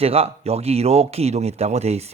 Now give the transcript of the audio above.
여기 이렇게 이동했다고 되어 있습니다.